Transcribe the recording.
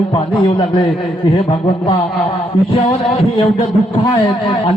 पाणी येऊ लागले की हे भगवंता, हिच्यावर हे एवढे दुःख आहेत आणि.